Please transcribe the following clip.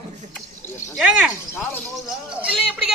ஏங்க இல்லை எப்படி?